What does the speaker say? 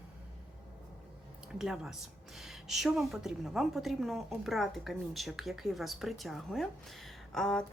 Для вас. Що вам потрібно? Вам потрібно обрати камінчик, який вас притягує.